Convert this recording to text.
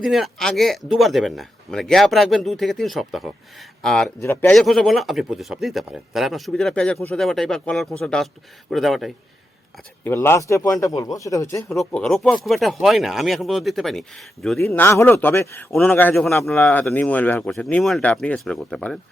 দিনের আগে দুবার দেবেন না, মানে গ্যাপ রাখবেন 2 থেকে 3 সপ্তাহ। আর যেটা পেঁয়াজের খোসা বললাম, আপনি প্রতি সপ্তাহে দিতে পারেন, তাহলে আপনার সুবিধাটা পেঁয়াজের খোসা দেওয়াটাই বা কলার খোসা ডাস্ট করে দেওয়াটাই। আচ্ছা, এবার লাস্ট যে পয়েন্টটা বলবো সেটা হচ্ছে রোগ পোকা। রোগ পোকা খুব একটা হয় না, আমি এখন পর্যন্ত দেখতে পাইনি। যদি না হলেও তবে অন্যান্য গাছে যখন আপনারা হয়তো নিম অয়েল ব্যবহার করছেন, নিম অয়েলটা আপনি স্প্রে করতে পারেন।